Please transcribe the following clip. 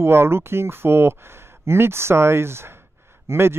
Who are looking for mid-size, medium.